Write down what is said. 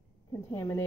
Contaminated.